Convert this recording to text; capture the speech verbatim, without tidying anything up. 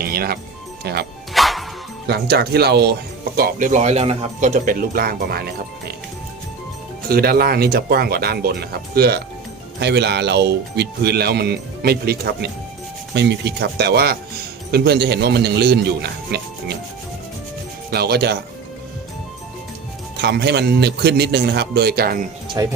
อย่างนี้นะครับนะครับ หลังจากที่เราประกอบเรียบร้อยแล้วนะครับ ก็จะเป็นรูปร่างประมาณนี้ครับนี่ คือด้านล่างนี้จะกว้างกว่าด้านบนนะครับ เพื่อ ให้เวลาเราวิดพื้นแล้วมันไม่พลิกครับเนี่ย ไม่มีพลิกครับ แต่ว่าเพื่อนๆจะเห็นว่ามันยังลื่นอยู่นะเนี่ยอย่างเงี้ย เราก็จะ ทำให้มันหนึบขึ้นนิดนึงนะครับ โดยการใช้